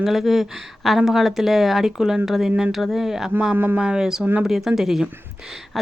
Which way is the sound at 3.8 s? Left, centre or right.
Centre.